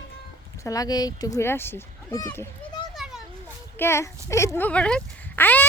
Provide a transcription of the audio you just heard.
চল আগে একটু ঘুরে আসি এদিকে। কে ঈদ মোবারক। আয়।